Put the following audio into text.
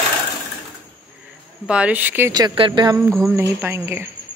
बारिश के चक्कर पे हम घूम नहीं पाएंगे।